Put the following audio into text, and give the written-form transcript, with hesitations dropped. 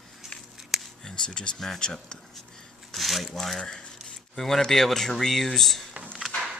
And so just match up the white wire. We want to be able to reuse.